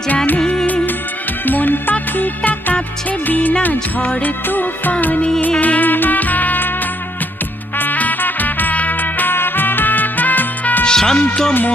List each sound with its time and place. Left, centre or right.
0.3 s music: centre
1.5 s music: left
7.8 s music: left
10.8 s music: centre